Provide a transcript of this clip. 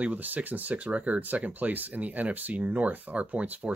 With a 6-6 record, second place in the NFC North. Our points for